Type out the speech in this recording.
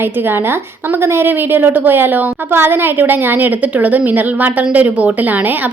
ആയിട്ട് കാണുക. നമുക്ക് നേരെ വീഡിയോയിലോട്ട് പോയാലോ. അപ്പോൾ അതിനായിട്ട് ഇവിടെ ഞാൻ എടുത്തിട്ടുള്ളത് മിനറൽ വാട്ടറിന്റെ ഒരു ബോട്ടിലാണ്. അപ്പോൾ